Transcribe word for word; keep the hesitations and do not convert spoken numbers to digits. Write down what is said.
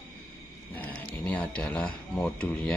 Nah, ini adalah modulnya.